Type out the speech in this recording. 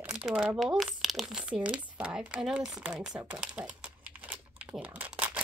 Doorables. This is series 5. I know this is going so quick, but you know.